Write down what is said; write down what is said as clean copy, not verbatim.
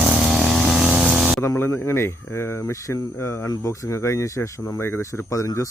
നമ്മൾ ഇങ്ങനെ machine unboxing കഴിഞ്ഞ ശേഷം നമ്മൾ ഏകദേശം ഒരു 15.